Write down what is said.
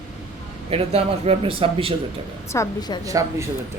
এটার দাম আসবে আপনার 26,000 টাকা। 26,000। 26,000 টাকা।